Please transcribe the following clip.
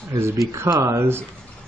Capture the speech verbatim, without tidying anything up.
is because